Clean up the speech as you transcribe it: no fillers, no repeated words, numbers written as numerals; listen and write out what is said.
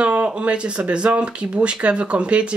Umyjecie sobie ząbki, buźkę, wykąpiecie.